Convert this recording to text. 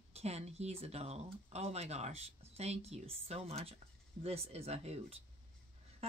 Ken, he's a doll. Oh my gosh, thank you so much. This is a hoot.